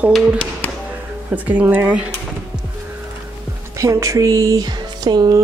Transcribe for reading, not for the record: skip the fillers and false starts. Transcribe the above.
Cold. It's getting there. Pantry thing.